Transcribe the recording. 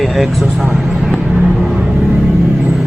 Exhaust na.